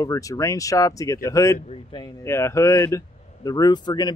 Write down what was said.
Over to Rainz Shop to get the hood repainted. Yeah, hood. The roof are going to